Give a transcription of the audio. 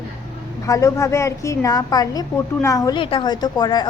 ভালোভাবে আর কি না পারলে, পটু না হলে এটা হয়তো করা।